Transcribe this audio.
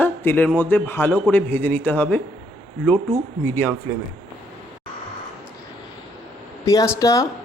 তেলের মধ্যে ভালো করে ভেজে নিতে হবে low to medium ফ্লেমে। পেঁয়াজটা।